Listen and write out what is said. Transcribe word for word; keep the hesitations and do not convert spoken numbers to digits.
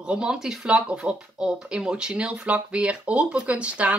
romantisch vlak of op, op emotioneel vlak weer open kunt staan.